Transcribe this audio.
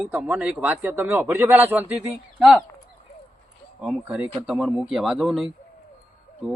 હું તમને એક વાત કે તમે વાપરજો પેલા શાંતિથી. હા. આમ ખરેખર તમારે હું કહેવા દઉં નહીં તો.